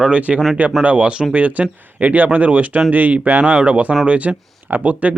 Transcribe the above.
রয়েছে। এখানে একটি আপনারা ওয়াশরুম পেয়ে যাচ্ছেন। এটি আপনাদের ওয়েস্টার্ন যেই প্যান হয় ওটা বসানো রয়েছে। আর প্রত্যেকটি।